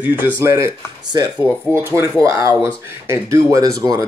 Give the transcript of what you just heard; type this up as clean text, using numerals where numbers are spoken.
You just let it set for a full 24 hours and do what it's going to